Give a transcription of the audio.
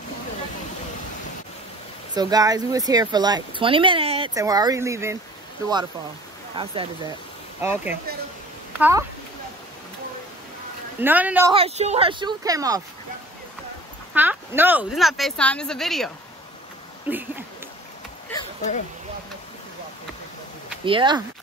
So guys, we was here for like 20 minutes and we're already leaving the waterfall. How sad is that? Oh, okay. Huh? No, no, no, her shoe came off. Huh? No, this is not FaceTime, this is a video. Yeah.